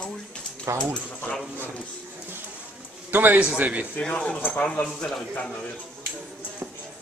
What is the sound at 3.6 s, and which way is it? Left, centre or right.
Speech, right.